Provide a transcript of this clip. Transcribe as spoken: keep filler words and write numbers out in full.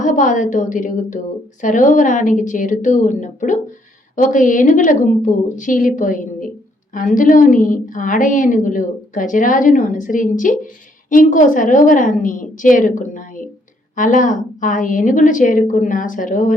బాధతో తిరుగుతూ సరోవరానికి చేరుతూ ఉన్నప్పుడు ఒక ఏనుగుల గుంపు చీలిపోయింది. అందులోని ఆడ ఏనుగులు గజరాజును అనుసరించి ఇంకో సరోవరాన్ని చేరుకున్నాయి. అలా ఆ ఏనుగులు చేరుకున్న సరోవరం.